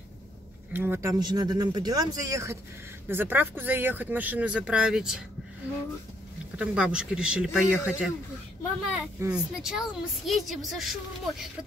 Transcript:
Вот там еще надо нам по делам заехать, на заправку заехать, машину заправить. Потом к бабушке решили поехать. Мама, сначала мы съездим за шаурмой.